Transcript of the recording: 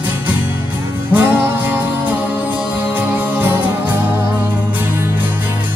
Oh.